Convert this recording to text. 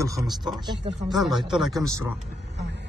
ال 15. تحت ال 15. طلع طلع كم السرعة.